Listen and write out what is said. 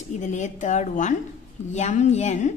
இதுலேயே third one MN.